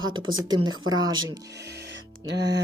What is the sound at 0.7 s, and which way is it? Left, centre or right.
Speech, right.